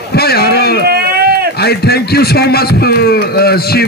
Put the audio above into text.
Phai aro I thank you so much for Shiv.